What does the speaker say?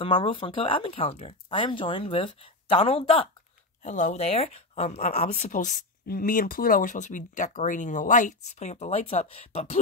The Marvel Funko Advent Calendar. I am joined with Donald Duck. Hello there. I was supposed, me and Pluto were supposed to be decorating the lights, putting up the lights up, but